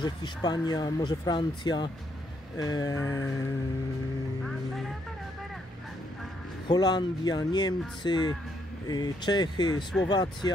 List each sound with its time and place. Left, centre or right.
0.0 s speech: centre
4.5 s music: centre
6.7 s speech: centre